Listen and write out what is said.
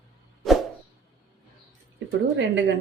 ఇప్పుడు 2 గంటలు.